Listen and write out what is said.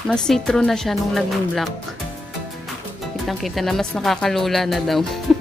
Mas see-through na siya nung naging black. Kitang-kita na, mas nakakalula na daw.